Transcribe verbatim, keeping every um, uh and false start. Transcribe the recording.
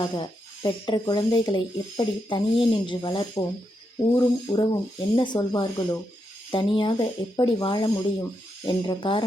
பெற்ற குழந்தைகளை எப்படி தனியே நின்று வளர்ப்போம், ஊரும் உறவும் என்ன சொல்வார்களோ, தனியாக எப்படி வாழ முடியும் என்ற காரண.